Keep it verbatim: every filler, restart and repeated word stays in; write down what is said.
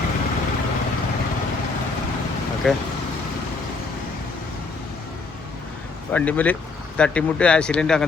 Okay, വണ്ടിമ്മൽ തട്ടിമുട്ട്, accident അങ്ങനെ.